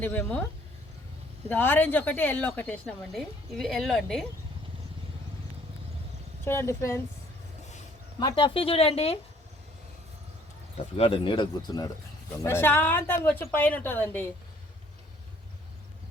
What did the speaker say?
మేము ఇది ఆరెంజ్ ఒకటి, ఎల్లో ఒకటి వేసినామండి. ఇవి ఎల్లో అండి. చూడండి ఫ్రెండ్స్, మా టఫీ చూడండి. టఫ్గాడు నీడ కూర్చున్నాడు దొంగ. ప్రశాంతంగా వచ్చి పైన ఉంటుందండి.